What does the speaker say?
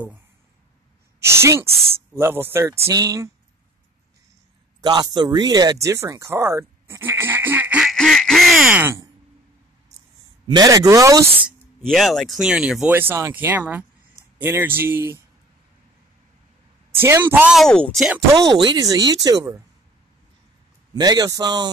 Shinx, level 13. Gothorita, different card. Metagross, yeah, like clearing your voice on camera. Energy. Tim Pool, he is a YouTuber. Megaphone.